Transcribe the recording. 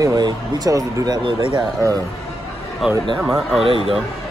Anyway, we chose to do that. Look, they got, oh, never mind. Oh, there you go.